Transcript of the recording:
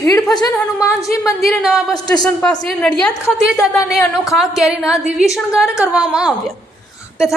ભીડભજન હનુમાનજી મંદિર, નવા bus station પાસે, નડિયાદ ખાતે દાદાને અનોખા કેરીના દિવ્ય શણગાર કરવામાં આવ્યા તથા.